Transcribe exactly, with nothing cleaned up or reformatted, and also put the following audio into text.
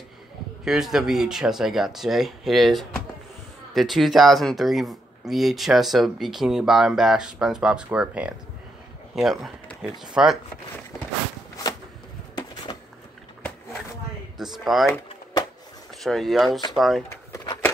Here's the V H S I got today. It is the two thousand three V H S of Bikini Bottom Bash SpongeBob SquarePants. Yep, here's the front, the spine. I'll show you the other spine.